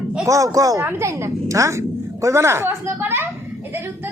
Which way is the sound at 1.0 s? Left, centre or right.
Right.